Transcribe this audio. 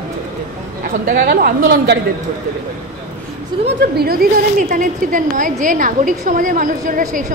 ধরতে, এখন দেখা গেল আন্দোলনকারীদের ধরতে বেরোয়। শুধুমাত্র বিরোধী দলের নেতা নেত্রীদের নয়, যে নাগরিক সমাজের মানুষজনরা সেই